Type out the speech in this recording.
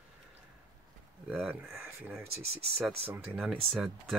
Then, if you notice, it said something, and it said